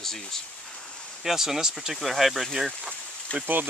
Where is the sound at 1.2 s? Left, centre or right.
Centre.